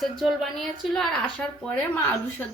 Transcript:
ঝোল বানিয়েছিল, আর আসার পরে মা আলু সেদ্ধ।